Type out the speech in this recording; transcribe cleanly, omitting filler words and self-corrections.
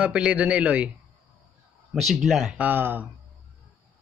Apelyido ni Eloy? Masigla. Ah.